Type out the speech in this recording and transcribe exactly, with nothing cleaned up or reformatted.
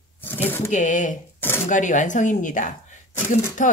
예쁘게 분갈이 완성입니다. 지금부터.